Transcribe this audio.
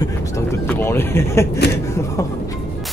Je t'arrête de te branler.